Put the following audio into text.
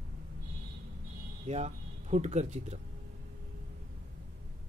या फुटकर चित्र।